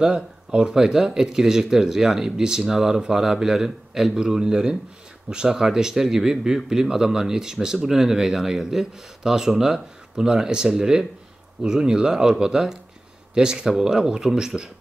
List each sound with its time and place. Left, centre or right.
0.0 s speech: centre